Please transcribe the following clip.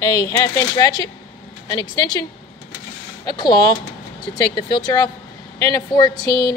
A half-inch ratchet, an extension, a claw to take the filter off, and a 14